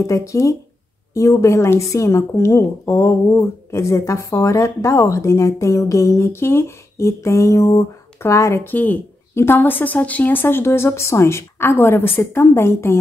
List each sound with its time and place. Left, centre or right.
0.0 s a woman's voice: left
8.7 s a woman's voice: left
9.3 s a woman's voice: left